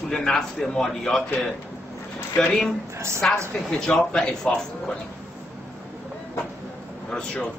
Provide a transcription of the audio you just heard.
پول نفت، مالیات، داریم صرف حجاب و عفاف می‌کنیم. درست شد؟